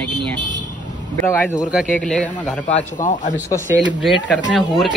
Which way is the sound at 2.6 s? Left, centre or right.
Left.